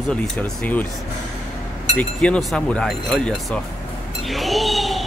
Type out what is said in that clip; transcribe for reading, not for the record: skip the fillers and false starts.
Ali, senhoras e senhores. Pequeno Samurai, olha só.